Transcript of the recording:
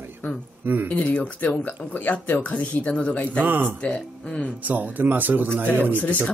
うん。うん。エネルギー送って、やってよ、風邪ひいた、喉が痛いっつって。うん。そう。で、まあそういうことないようにって。それしか。